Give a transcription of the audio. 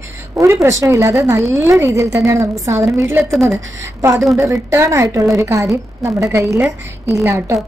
ഒരു പ്രശ്നമില്ലാതെ നല്ല രീതിയിൽ തന്നെയാണ് നമുക്ക് സാധനം വീട്ടിലെത്തുന്നത്. അപ്പോൾ അതുകൊണ്ട് റിട്ടേൺ ആയിട്ടുള്ളൊരു കാര്യം നമ്മുടെ കയ്യിൽ ഇല്ല കേട്ടോ.